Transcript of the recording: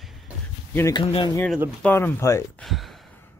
You're gonna come down here to the bottom pipe.